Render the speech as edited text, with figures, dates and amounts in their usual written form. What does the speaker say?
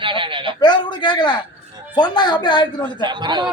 பேர் கூட கேட்கல, சொன்னாங்க அப்படியே ஆயிரத்துக்கு வந்துட்டேன்.